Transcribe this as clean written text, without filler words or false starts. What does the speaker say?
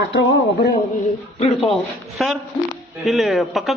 Master ಒಬ್ಬರೇ ಪ್ರೀಡ್ ತೊಗೊಳೋದು. Sir, ಇಲ್ಲಿ ಪಕ್ಕ.